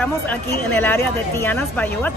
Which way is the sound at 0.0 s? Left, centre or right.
Centre.